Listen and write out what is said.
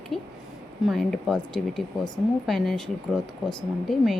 Mind positivity కోసము, financial growth కోసం అండి. మెయిన్.